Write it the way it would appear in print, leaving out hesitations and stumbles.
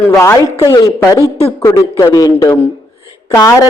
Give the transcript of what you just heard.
வாழ்க்கையை பறித்து கொடுக்க வேண்டும். காரணம்.